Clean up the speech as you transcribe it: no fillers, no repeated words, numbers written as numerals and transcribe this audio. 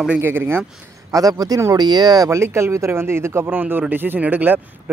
அப்படின்னு கேட்குறீங்க. அதை பற்றி நம்மளுடைய பள்ளிக்கல்வித்துறை வந்து இதுக்கப்புறம் வந்து ஒரு டிசிஷன் எடுக்கல.